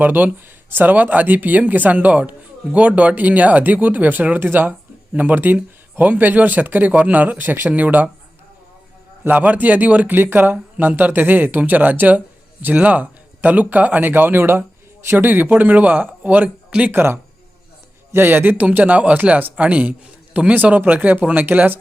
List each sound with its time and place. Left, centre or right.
0.0 s speech: right
9.2 s speech: right
16.9 s speech: right